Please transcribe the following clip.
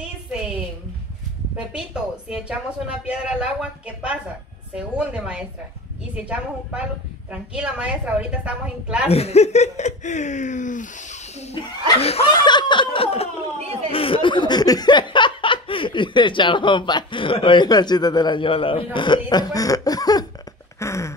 Dice, Pepito, si echamos una piedra al agua, ¿qué pasa? Se hunde, maestra. Y si echamos un palo, tranquila, maestra, ahorita estamos en clase. Dice el otro. Y echamos un palo. Oye, los chistes de la ñola. Dice, pues.